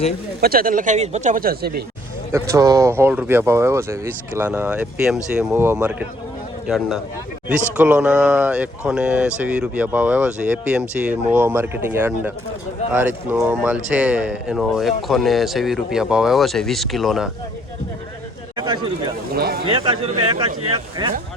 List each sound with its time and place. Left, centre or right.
0.4 s speech: right
2.3 s speech: centre
18.5 s speech: centre
19.3 s speech: right
19.6 s speech: centre